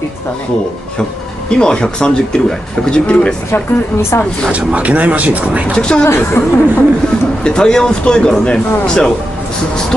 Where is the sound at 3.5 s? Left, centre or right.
Left.